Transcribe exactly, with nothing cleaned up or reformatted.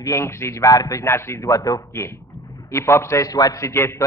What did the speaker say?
Zwiększyć wartość naszej złotówki. I po przeszło trzydziestu.